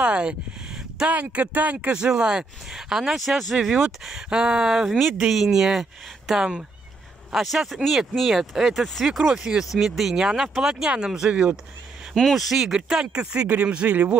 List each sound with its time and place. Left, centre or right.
0.0 s speech: right
12.2 s speech: centre
13.8 s speech: right